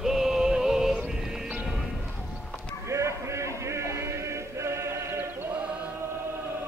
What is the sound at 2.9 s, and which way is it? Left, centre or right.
Music, right.